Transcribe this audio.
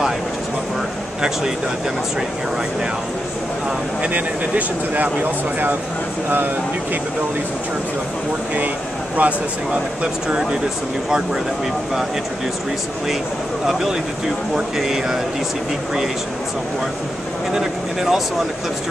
Which is what we're actually demonstrating here right now. And then in addition to that, we also have new capabilities in terms of 4K processing on the Clipster due to some new hardware that we've introduced recently, ability to do 4K DCP creation and so forth. And then also on the Clipster,